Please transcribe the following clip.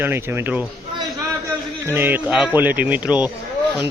છે મિત્રો. અને એક આ ક્વોલિટી મિત્રો.